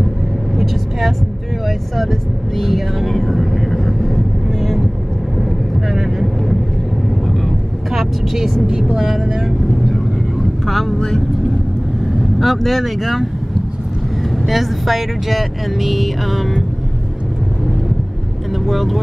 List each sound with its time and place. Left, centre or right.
1.7 s vehicle: centre
5.9 s vehicle: centre
7.9 s vehicle: centre
8.6 s a woman's voice: right
8.9 s speech: centre
10.7 s vehicle: centre
11.0 s speech: centre
12.2 s speech: centre
14.5 s speech: centre
18.6 s speech: centre